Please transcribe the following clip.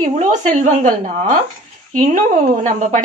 இவ்வளோ செல்வங்கள்னா இன்னும் நம்ம.